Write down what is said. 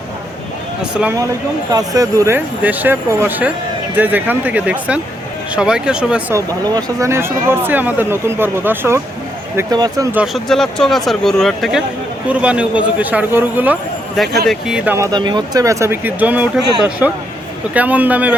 আসসালামু আলাইকুম। কাছে দূরে দেশে প্রবাসে যে যেখান থেকে দেখছেন সবাইকে শুভেচ্ছা ও ভালোবাসা জানিয়ে শুরু করছি আমাদের নতুন পর্ব। দর্শক দেখতে পাচ্ছেন যশোর জেলার চৌগাছার গরুরহাট থেকে কুরবানি উপযোগী ষাঁড় গরুগুলো দেখা দেখি দামাদামি হচ্ছে, বেচা বিক্রি জমে উঠেছে। দর্শক তো কেমন দামে